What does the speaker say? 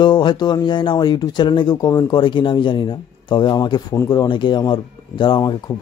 হয়তো আমি জানি না আমার ইউটিউব চ্যানেলে কেউ কমেন্ট করে কি না আমি জানি না, তবে আমাকে ফোন করে অনেকে, আমার যারা আমাকে খুব।